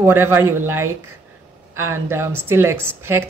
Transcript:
Whatever you like and still expect